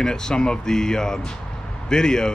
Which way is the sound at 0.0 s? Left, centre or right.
Left.